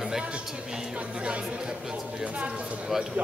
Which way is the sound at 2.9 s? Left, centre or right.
Centre.